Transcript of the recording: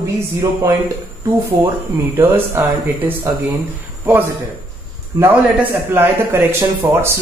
Be 0.24 meters, and it is again positive. Now let us apply the correction for